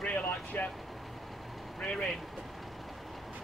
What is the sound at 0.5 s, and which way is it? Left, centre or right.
Speech, left.